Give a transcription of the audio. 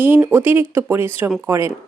অতিরিক্ত পরিশ্রম করেন।